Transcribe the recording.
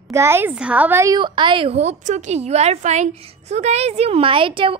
Guys, how are you? I hope so ki you are fine. So guys, you might have